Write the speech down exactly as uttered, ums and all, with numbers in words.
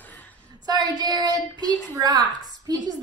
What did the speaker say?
Sorry, Jared. Peach rocks. Peach is